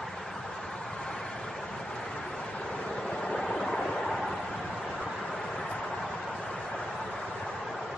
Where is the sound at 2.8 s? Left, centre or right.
Centre.